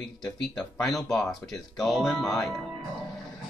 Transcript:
We defeat the final boss, which is Golem Maya.